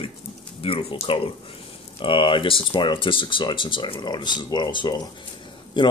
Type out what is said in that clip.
Beautiful color. I guess it's my artistic side since I am an artist as well. So, you know,